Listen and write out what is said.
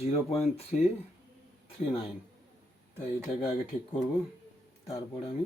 0.339। তাই এটাকে আগে ঠিক করব, তারপরে আমি।